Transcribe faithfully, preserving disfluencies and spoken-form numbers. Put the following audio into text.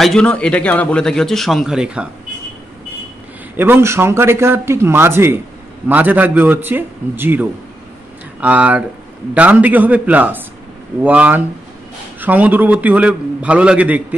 তাই জন্য এটাকে আমরা বলে থাকি হচ্ছে সংখ্যা রেখা। এবং সংখ্যা রেখার ঠিক মাঝে মাঝে থাকবে হচ্ছে জিরো, আর ডান দিকে হবে প্লাস ওয়ান। সমদূরবর্তী হলে ভালো লাগে দেখতে।